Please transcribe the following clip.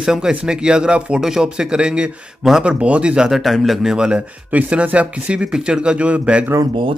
किस्म का इसने किया। अगर आप फोटोशॉप से करेंगे वहाँ पर बहुत ही ज़्यादा टाइम लगने वाला है। तो इस तरह से आप किसी भी पिक्चर का जो है बैकग्राउंड बहुत